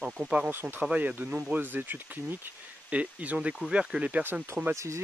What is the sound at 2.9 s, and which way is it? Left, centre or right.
Speech, right.